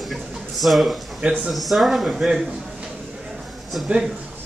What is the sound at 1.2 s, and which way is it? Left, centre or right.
Speech, centre.